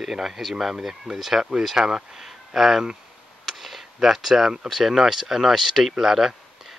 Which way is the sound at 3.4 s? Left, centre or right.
Centre.